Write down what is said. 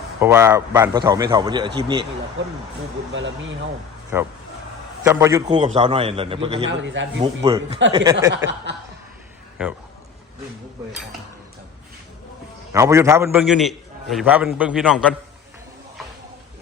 เพราะว่าบ้านพ่อเฒ่าแม่เฒ่าเพิ่นเฮ็ดอาชีพนี้ นี่ล่ะคนผู้บุญบารมีเฮา ครับ จำประยุทธ์คู่กับสาวน้อยนั่นแหละเนี่ย เพิ่นก็เฮ็ดบุกเบิก ครับ รุ่นบุกเบิกครับ เอาประยุทธ์พาเพิ่นเบิ่งอยู่นี่ ก็สิพาเพิ่นเบิ่งพี่น้องก่อน